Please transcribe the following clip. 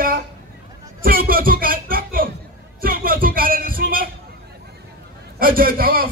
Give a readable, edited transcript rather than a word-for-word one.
Tí o gbọ́ tó ga dókítà, tí o gbọ́ tó ga lẹni súnmọ́. Ẹjọ́ ìjà wà.